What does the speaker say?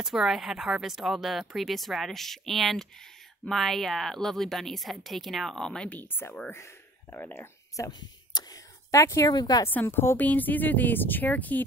That's where I had harvested all the previous radish, and my lovely bunnies had taken out all my beets that were there. So back here we've got some pole beans. These are these Cherokee